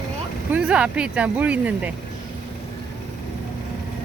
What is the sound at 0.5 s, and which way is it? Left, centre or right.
Speech, centre.